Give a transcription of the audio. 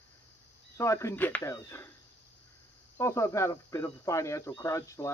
So I couldn't get those. Also, I've had a bit of a financial crunch the